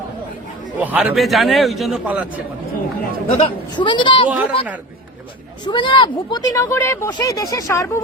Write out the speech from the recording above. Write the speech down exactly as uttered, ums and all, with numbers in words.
ও হারবে জানে, ওই জন্য পালাচ্ছে। শুভেন্দু দা, ও হারান হারবে এবারে। শুভেন্দু দা, ভূপতিনগরে বসেই দেশের সার্বভৌম।